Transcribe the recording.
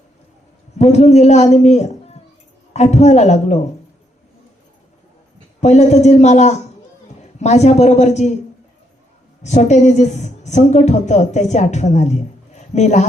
बदलून गेलं आणि मी आठवायला लागलो. पहिलं तर जे मला माझ्याबरोबर जी सोट्याने जे संकट होतं त्याची आठवण आली. मी लहान.